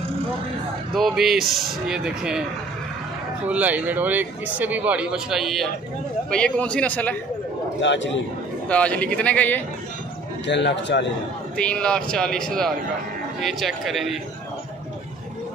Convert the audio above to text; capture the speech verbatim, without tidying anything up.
दो बीस। ये देखें, full high wait. और एक इससे भी भारी बछड़ा ये है। भाई, ये कौन सी नस्ल है? दाजली। दाजली। कितने का ये? तीन लाख चालीस। तीन लाख चालीस हज़ार का। ये चेक करें जी।